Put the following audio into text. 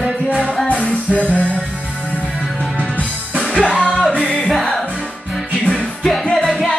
だけを愛してた。 Cloudy House 傷つけてばか。